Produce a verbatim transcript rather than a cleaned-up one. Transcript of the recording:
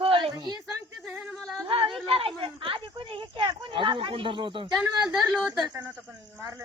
हे सांगते ना ह्यानं मला अगोदर धरलं होतं म्हणून. आधी कोणी हे केलं, कोणी अगोदर कोण धरलं होतं? त्यानं मला धरलं होतं.